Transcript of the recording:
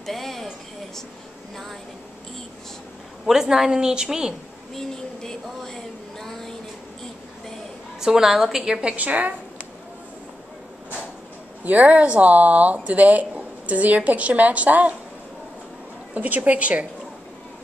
Bag has 9 in each. What does 9 in each mean? Meaning they all have 9 in each bag. So when I look at your picture, yours all, does your picture match that? Look at your picture.